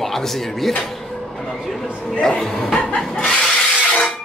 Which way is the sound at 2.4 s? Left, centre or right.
Centre.